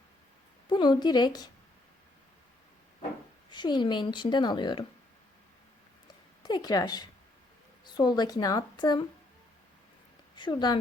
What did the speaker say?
Bunu direkt şu ilmeğin içinden alıyorum. Tekrar soldakine attım. Şuradan.